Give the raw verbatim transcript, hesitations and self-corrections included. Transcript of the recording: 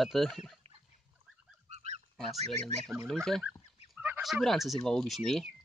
Ia să vedem dacă mănâncă. Cu siguranță se va obișnui.